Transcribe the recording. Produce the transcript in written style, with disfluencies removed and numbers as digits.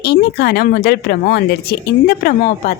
இன்னைக்கான முதல் ப்ரமோ வந்துருச்சு. இந்த ப்ரமோவை பார்த்து.